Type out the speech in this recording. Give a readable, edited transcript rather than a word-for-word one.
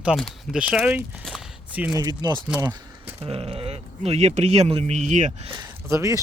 Там дешевий, ціни відносно ну, є приємними, є завищені.